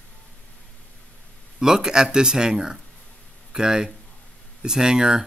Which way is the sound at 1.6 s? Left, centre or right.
Centre.